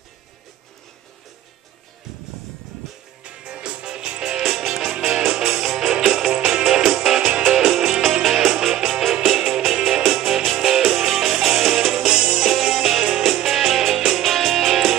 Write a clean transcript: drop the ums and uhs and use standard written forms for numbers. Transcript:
(no speech)